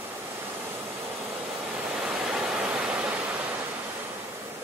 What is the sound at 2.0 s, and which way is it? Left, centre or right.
Waterfall, centre.